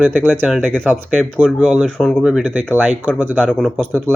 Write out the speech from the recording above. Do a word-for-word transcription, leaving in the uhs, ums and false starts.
থাকলে চ্যানেলটাকে সাবস্ক্রাইব করবে, অনুসরণ করবে, ভিডিওতে লাইক করবে। যদি আরও কোনো প্রশ্ন।